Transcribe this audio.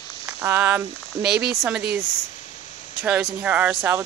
Maybe some of these trailers in here are salvaged.